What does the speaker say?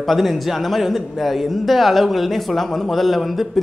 15 அந்த மாதிரி வந்து எந்த அளவுகள்னே சொல்லாமல் வந்து முதல்ல வந்து.